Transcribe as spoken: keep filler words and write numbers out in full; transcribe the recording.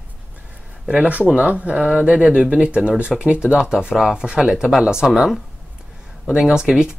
Relasjoner, det er det du benytter når du skal knytte data fra forskjellige tabeller sammen. Og det er en ganske viktig